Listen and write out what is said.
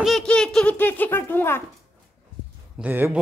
की ऐसी की तैसी कर दूंगा। देख।